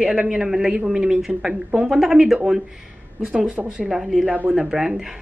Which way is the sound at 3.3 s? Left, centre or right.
Right.